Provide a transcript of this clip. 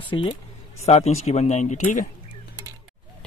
से ये 7 इंच की बन जाएंगी, ठीक है।